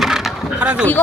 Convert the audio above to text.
파란색.